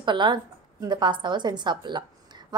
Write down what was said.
இப்போல்லாம் இந்த பாஸ்தாவை செஞ்சு சாப்பிட்லாம்.